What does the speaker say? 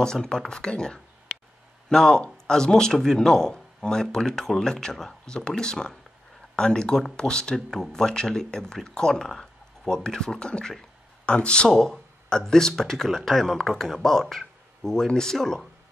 Northern part of Kenya. Now, as most of you know, my political lecturer was a policeman, and he got posted to virtually every corner of our beautiful country. And so, at this particular time I'm talking about, we were in Isiolo.